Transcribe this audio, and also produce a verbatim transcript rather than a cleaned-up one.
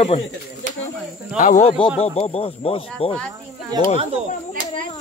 Pues. Ah, vos, vos, vos, vos, vos, vos, vos, vos.